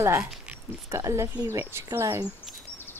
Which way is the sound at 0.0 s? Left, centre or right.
Right.